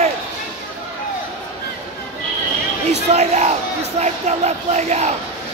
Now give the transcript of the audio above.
East side out. East side that left leg out.